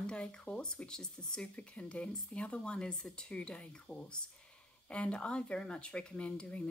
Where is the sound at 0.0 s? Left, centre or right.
Centre.